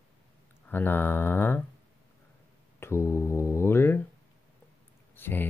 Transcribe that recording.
하나, 둘, 셋.